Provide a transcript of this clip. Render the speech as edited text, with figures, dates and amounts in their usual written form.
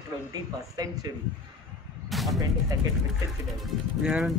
21st century or 22nd century. We are in.